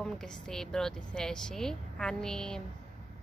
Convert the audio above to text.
Και στην πρώτη θέση. Αν η